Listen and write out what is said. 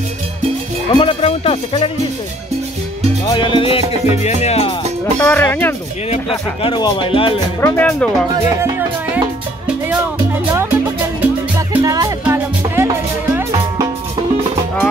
¿Cómo le preguntaste? ¿Qué le dijiste? No, yo le dije que se viene a... La estaba regañando. Viene a platicar o a bailarle. Bromeando, va. No, yo le digo yo a él. Le digo, el hombre, porque el que trabaja para la mujer, le digo yo a él.